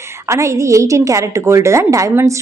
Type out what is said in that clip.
ஆனால் இது 18 carat gold தான். டைமண்ட்ஸ்.